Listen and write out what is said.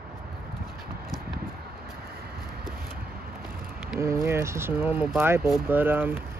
I mean, yeah, it's just a normal Bible, but.